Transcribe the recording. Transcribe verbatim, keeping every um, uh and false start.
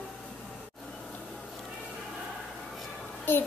It.